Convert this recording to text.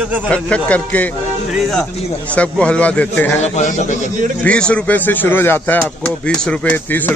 ठक ठक करके सबको हलवा देते हैं। 20 रुपए से शुरू हो जाता है आपको, 20 रुपए, 30।